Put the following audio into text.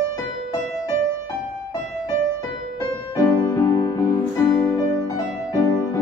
(no speech)